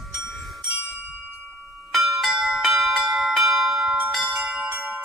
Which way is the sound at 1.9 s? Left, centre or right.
Centre.